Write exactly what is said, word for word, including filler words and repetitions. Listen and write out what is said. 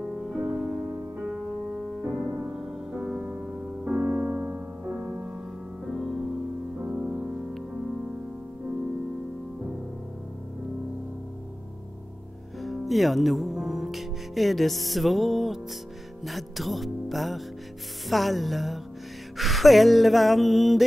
Ja, nog är det svårt när droppar faller skälvande.